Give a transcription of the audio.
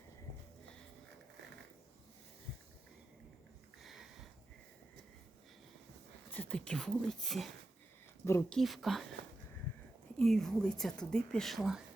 Це такі вулиці, бруківка. І вулиця туди пішла.